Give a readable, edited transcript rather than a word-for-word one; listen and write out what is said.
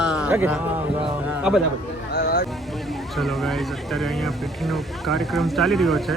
ચલો ગાઈઝ, અત્યારે અહીંયા પીઠીનો કાર્યક્રમ ચાલી રહ્યો છે.